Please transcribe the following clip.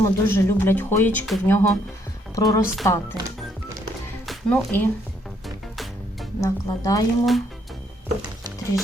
Дуже люблять хоєчки в нього проростати. Ну і накладаємо трішки.